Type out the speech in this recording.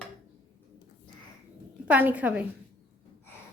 পানি খাবে।